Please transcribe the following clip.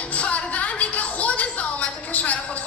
فرزندی که خود زعامت کشور خود.